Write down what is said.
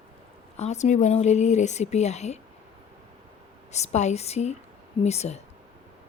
आज मी बनवलेली रेसिपी आहे स्पायसी मिसळ.